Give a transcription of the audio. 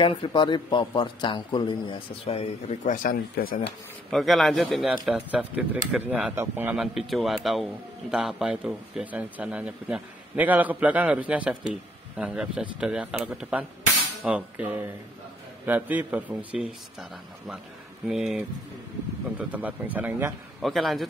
Gripori popor cangkul ini ya, sesuai requestan biasanya. Oke lanjut, ini ada safety triggernya atau pengaman picu atau entah apa itu biasanya sana nyebutnya. Ini kalau ke belakang harusnya safety. Nah nggak bisa jedor ya, kalau ke depan oke, berarti berfungsi secara normal. Ini untuk tempat pengisian anginnya. Oke lanjut.